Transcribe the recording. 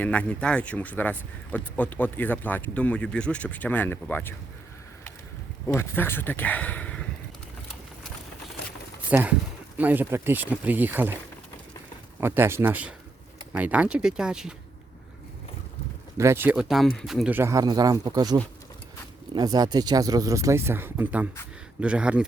Нагнітаючому, що зараз от-от-от і заплачу. Думаю, біжу, щоб ще мене не побачив. От, так що таке. Все, ми вже практично приїхали. Отеж наш майданчик дитячий. До речі, отам дуже гарно, зараз вам покажу. За цей час розрослися, он там дуже гарні.